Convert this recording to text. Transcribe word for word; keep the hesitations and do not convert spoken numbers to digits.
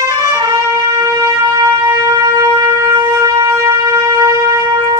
(no speech)